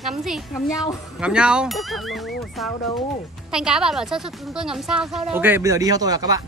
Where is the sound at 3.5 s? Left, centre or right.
Centre.